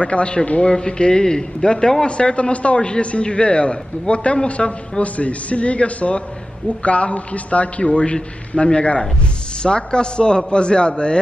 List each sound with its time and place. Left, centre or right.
0.0 s a man's voice: left